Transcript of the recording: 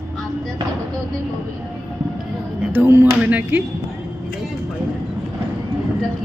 আস্তে আস্তে হতে হতে হবে। ধুম হবে নাকি? এটাই তো ভয় লাগে।